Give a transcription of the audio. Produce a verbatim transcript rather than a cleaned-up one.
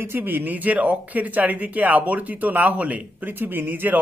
পৃথিবী নিজের অক্ষের চারিদিকে আবর্তিত না হলে, পৃথিবী নিজের।